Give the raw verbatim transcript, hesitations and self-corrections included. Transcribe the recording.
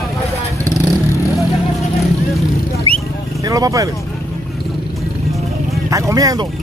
¿Tiene los papeles? ¿Está comiendo?